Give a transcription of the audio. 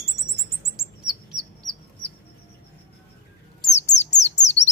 (no speech)